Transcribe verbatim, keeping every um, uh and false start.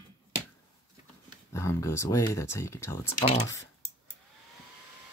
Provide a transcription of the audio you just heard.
The hum goes away. That's how you can tell it's off.